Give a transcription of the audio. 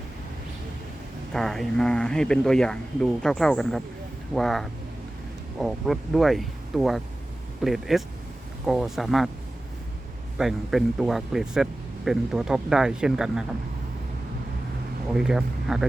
ถ่ายมาให้เป็นตัวอย่างดูคร่าวๆกันครับ ว่า ออกรถด้วยตัวเกรด S ก็สามารถ แต่งเป็นตัวเกรด Z เป็นตัวท็อปได้เช่นกันนะครับ โอเคครับหาก